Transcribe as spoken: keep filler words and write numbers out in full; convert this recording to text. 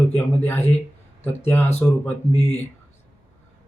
तालुक्यामध्ये आहे, तर त्या स्वरूपात मी.